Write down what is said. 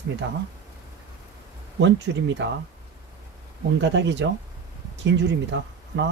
원줄입니다. 원가닥이죠. 긴 줄입니다. 하나,